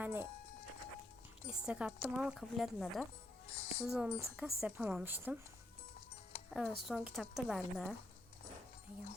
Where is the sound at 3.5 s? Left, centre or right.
Left.